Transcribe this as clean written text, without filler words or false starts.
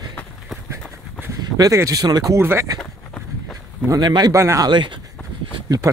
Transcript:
Vedete che ci sono le curve, non è mai banale il